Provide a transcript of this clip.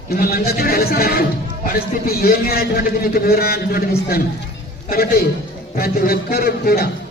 మిమ్మల్ని అందరినీ కలుస్తాను. పరిస్థితి ఏమి అనేటువంటిది మీకు వివరణ అనేటువంటిది ఇస్తాను. కాబట్టి ప్రతి ఒక్కరూ కూడా.